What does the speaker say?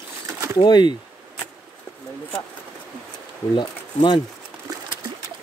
Uy. Wala man.